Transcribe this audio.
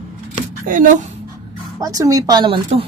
Ayun o. Ba't sumipa naman to?